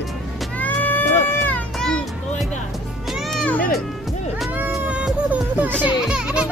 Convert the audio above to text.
Go like that. Hit it. Hit it. Okay.